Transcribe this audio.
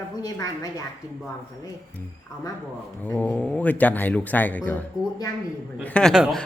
ผู้ใหญ่บ้านว่าอยากกินบองก็เลย เอามาบอง โอ้ คือจัดให้ลูกชายคัก เปิดกุอย่างดีพุ่น เปิดกุสอง